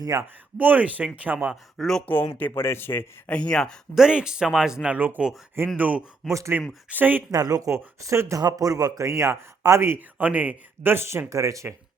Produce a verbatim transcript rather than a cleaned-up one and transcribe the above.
અહીંયા બહોળી સંખ્યામાં લોકો ઉમટી પડે છે. અહીંયા દરેક સમાજના લોકો, હિન્દુ, મુસ્લિમ સહિતના લોકો શ્રદ્ધાપૂર્વક અહીંયા આવી અને દર્શન કરે છે.